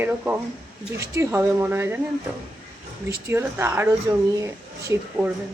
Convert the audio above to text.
এরকম বৃষ্টি হবে মনে হয়, জানেন তো। বৃষ্টি হলে তো আরও জমিয়ে শীত পড়বে।